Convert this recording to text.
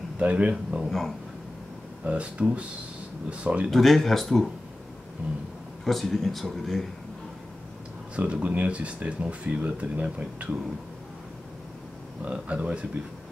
Diarrhea? No. No. Stools? Solid? Today has two. Because he didn't eat, so today. So the good news is there's no fever, 39.2. Otherwise it'll be